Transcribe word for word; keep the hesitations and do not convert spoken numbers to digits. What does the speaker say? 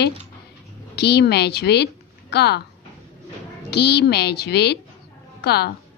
Key match with ka. Key match with ka.